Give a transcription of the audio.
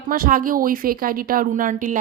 এক মাস আগে ওই ফেক আইডিটা রুনা আন্টির।